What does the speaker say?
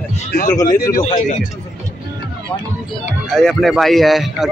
ये अपने भाई है।